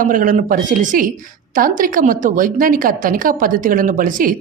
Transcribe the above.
ಕ್ಯಾಮೆರಾಗಳನ್ನು ಪರಿಶೀಲಿಸಿ ತಾಂತ್ರಿಕ ಮತ್ತು ವೈಜ್ಞಾನಿಕ ತನಿಖಾ ಪದ್ಧತಿಗಳನ್ನು ಬಳಸಿ.